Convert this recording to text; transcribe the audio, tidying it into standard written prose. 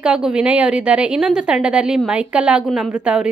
ಹಾಗೂ ವಿನಯ್ ಅವರಿದ್ದಾರೆ. ಇನ್ನೊಂದು ತಂಡದಲ್ಲಿ ಮೈಕಲ್ ಹಾಗೂ ನಮೃತ ಅವರಿದ್ದಾರೆ.